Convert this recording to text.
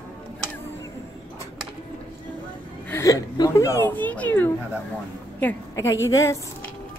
Like one got off. Like, you have that one. Here, I got you this.